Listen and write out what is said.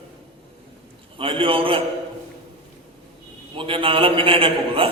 ಅಲ್ಲಿ ಅವ್ರ ಮುಂದೆ ನಾವೆಲ್ಲ ಮೀನ ಹಿಡಿಯಕ್ಕೆ ಹೋಗುದಾ?